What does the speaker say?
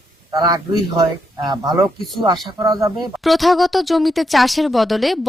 তারা আগ্রহী হয়, ভালো কিছু আশা করা যাবে। প্রথাগত জমিতে চাষের বদলে।